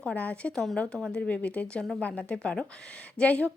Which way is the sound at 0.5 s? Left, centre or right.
Centre.